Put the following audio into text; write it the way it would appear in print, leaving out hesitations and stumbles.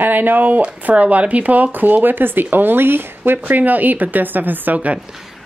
And I know for a lot of people, Cool Whip is the only whipped cream they'll eat, but this stuff is so good.